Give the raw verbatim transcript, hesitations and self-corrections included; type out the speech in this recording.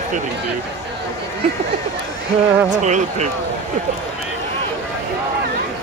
Fitting, dude. Toilet paper.